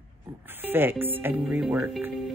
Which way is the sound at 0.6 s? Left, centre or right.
Centre.